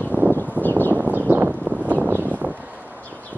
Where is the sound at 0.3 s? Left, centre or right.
Left.